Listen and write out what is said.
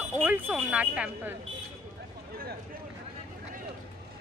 Old Somnath Temple.